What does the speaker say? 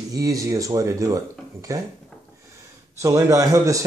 Easiest way to do it, okay? So Linda, I hope this